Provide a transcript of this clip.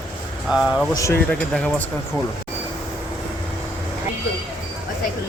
আর অবশ্যই এটাকে দেখাবো আজকে ফুল।